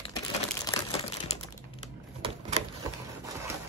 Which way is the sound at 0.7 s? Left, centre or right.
Centre.